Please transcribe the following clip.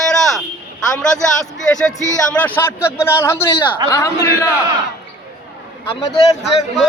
আমরা যে আজকে এসেছি আমরা সার্থক বলে আলহামদুলিল্লাহ। আলহামদুলিল্লাহ। আমাদের যে।